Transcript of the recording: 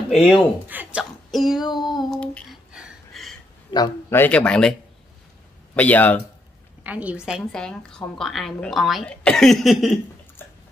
Yêu. Trọng yêu. Đâu, nói với các bạn đi. Bây giờ anh yêu sáng sáng không có ai muốn ói.